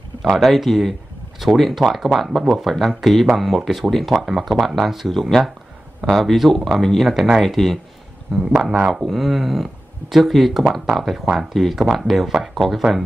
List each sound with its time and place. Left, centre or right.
0.2 s speech: centre
8.7 s speech: centre
9.0 s speech: centre